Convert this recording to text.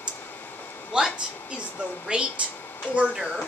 What is the rate order?